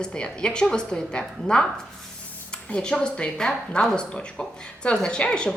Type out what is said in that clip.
Стояти. Якщо ви стоїте на листочку, це означає, що